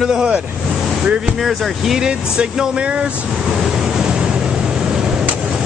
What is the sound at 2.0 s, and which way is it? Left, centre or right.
Speech, centre.